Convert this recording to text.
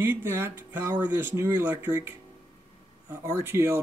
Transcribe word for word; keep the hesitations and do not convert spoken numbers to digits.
Need that to power this new electric uh, R T L.